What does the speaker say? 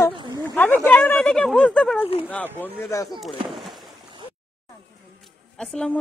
আমি ক্যামেরা দেখে বুঝতে পেরেছি। না, ফোন নিয়ে দেখা পড়ে। আসসালামু।